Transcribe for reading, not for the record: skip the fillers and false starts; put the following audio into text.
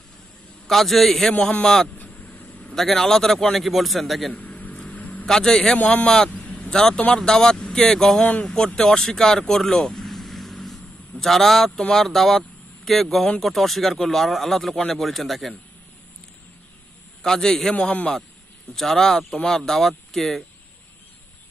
কাজেই হে মোহাম্মদ, দেখেন আল্লাহ তাআলা কোরআনে কি বলছেন, দেখেন, কাজেই হে মোহাম্মদ, যারা তোমার দাওয়াতকে গ্রহণ করতে অস্বীকার করলো, যারা তোমার দাওয়াতকে গ্রহণ করতে অস্বীকার করলো, আর আল্লাহ তাআলা কোরআনে বলেছেন, দেখেন, কাজেই হে মোহাম্মদ, যারা তোমার দাওয়াতকে